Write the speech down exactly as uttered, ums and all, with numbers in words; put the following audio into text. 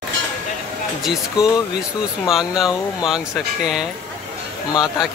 जिसको विश उश मांगना हो मांग सकते हैं माता।